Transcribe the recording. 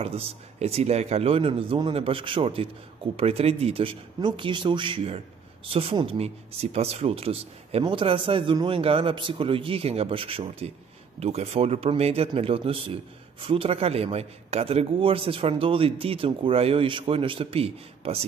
Bardhës, e cila e kaloi nën dhunën e bashkëshortit, ku prej 3 ditësh nuk ishte ushqyer. Së fundmi, sipas Flutrës, e motra e saj dhunohej nga ana psikologjike nga bashkëshorti. Duke folur për mediat me lot në sy, Flutra Kalemaj ka treguar se çfarë ndodhi ditën kur ajo i shkoi në shtëpi, pasi.